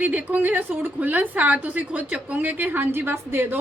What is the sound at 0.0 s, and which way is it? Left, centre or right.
A woman's voice, right.